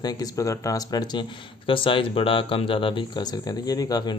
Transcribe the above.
हैं किस प्रकार ट्रांसपेरेंट चाहिए, इसका साइज़ बड़ा कम ज़्यादा भी कर सकते हैं। तो ये भी काफ़ी।